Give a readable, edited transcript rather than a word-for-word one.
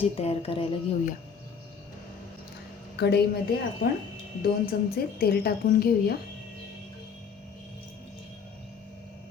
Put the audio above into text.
तयार करायला घेऊया. कढईमध्ये आपण 2 चमचे तेल टाकून घेऊया.